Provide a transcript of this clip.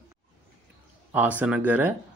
ආසනගර.